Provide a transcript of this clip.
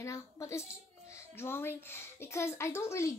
Now, but it's drawing because I don't really.